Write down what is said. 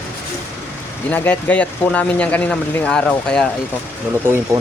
Ginagayat-gayat po namin yan kanina madaling araw, kaya ito, lulutuin po.